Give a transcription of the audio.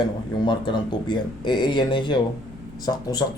Ano, yung marka ng tupihan. Eh, yan na siya, oh. Saktong-sakto.